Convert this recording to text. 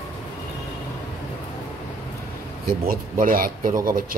ये बहुत बड़े हाथ पैरों का बच्चा।